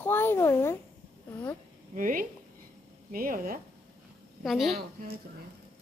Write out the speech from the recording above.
坏了，你看，嗯。喂，没有的。哪里？我看会怎么样？